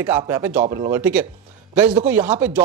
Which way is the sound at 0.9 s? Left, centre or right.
Centre.